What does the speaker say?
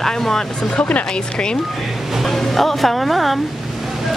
I want some coconut ice cream. Oh, I found my mom.